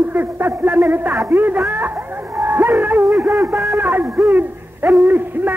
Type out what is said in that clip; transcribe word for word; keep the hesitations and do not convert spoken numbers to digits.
تستسلم لتهديدها. يا الرئيس طالع جديد من الشمال.